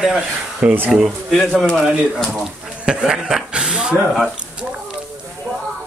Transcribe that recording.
Damn it. That's cool. You didn't tell me when I need it. Yeah.